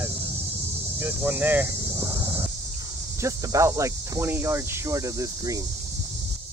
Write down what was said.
Good one there. Just about like 20 yards short of this green.